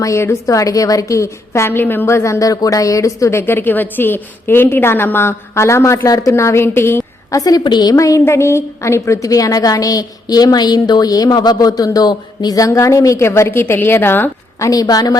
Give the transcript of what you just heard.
ఏడుస్తూ అడిగే వరకు ఫ్యామిలీ మెంబర్స్ అందరూ కూడా ఏడుస్తూ దగ్గరికి వచ్చి, ఏంటి నానమ్మ అలా మాట్లాడుతున్నావేంటి, అసలు ఇప్పుడు ఏమైందని అని పృథ్వీ అనగానే, ఏమైందో ఏమవ్వబోతుందో నిజంగానే మీకెవ్వరికీ తెలియదా అని భానుమతి.